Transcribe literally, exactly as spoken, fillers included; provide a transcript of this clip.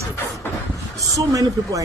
So many people are.